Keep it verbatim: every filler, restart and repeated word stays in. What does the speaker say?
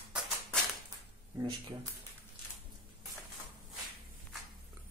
В мешке.